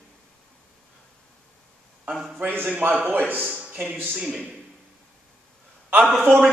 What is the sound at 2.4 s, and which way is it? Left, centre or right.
A man's voice, right.